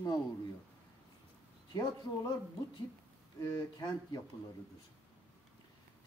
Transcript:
Uğruyor. Tiyatrolar bu tip kent yapılarıdır.